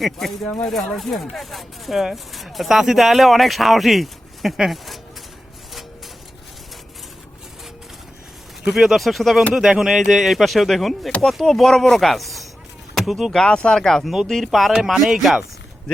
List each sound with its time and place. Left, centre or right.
0.0 s speech: centre
0.4 s speech: left
0.9 s speech: centre
8.7 s speech: centre
12.9 s chop: centre
13.3 s speech: centre